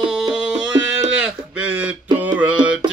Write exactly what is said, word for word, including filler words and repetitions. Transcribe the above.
אלך בתורתך.